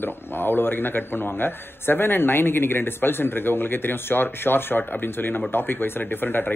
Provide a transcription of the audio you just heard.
அவ்வளோ வரைக்கும் தான் கட் பண்ணுவாங்க. 7 and 9க்கு இன்னைக்கு ரெண்டு ஸ்பெல்ஷன் இருக்கு. உங்களுக்கே தெரியும், ஷார் ஷார்ட் அப்படின்னு சொல்லி நம்ம டாபிக் வைஸில் டிஃப்ரெண்டாக ட்ரை.